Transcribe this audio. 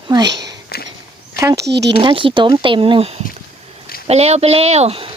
โอ้ย ทั้งขี้ดินทั้งขี้ตมเต็มหนึ่ง ไปเร็ว ไปเร็ว